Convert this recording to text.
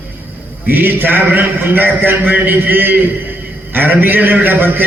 ഈ സ്ഥാപനം ഉണ്ടാക്കാൻ വേണ്ടിയിട്ട് അറബികളുടെ പക്കൽ.